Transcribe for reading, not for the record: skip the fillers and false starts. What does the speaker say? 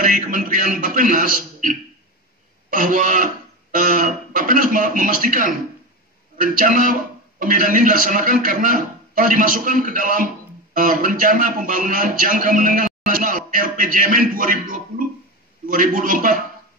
Dari Kementerian Bappenas bahwa Bappenas memastikan rencana pemindahan ini dilaksanakan karena telah dimasukkan ke dalam Rencana Pembangunan Jangka Menengah Nasional RPJMN 2020-2024.